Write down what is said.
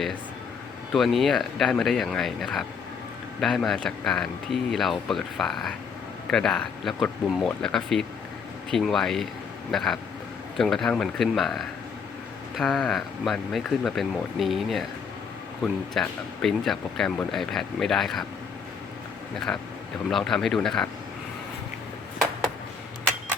ตัวนี้ได้มาได้อย่างไงนะครับ ได้มาจากการที่เราเปิดฝากระดาษแล้วกดปุ่มโหมดแล้วก็ฟีด ทิ้งไว้นะครับ จนกระทั่งมันขึ้นมา ถ้ามันไม่ขึ้นมาเป็นโหมดนี้เนี่ย คุณจะปริ้นจากโปรแกรมบน iPad ไม่ได้ครับ นะครับ เดี๋ยวผมลองทำให้ดูนะครับ